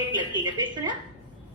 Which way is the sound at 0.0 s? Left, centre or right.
Centre.